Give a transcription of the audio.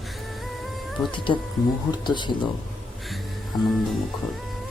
প্রতিটা মুহূর্ত ছিল আনন্দমুখর।